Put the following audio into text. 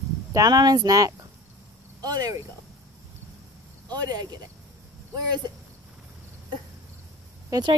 Down on his neck. Oh, there we go. Oh, did I get it? Where is it? It's right.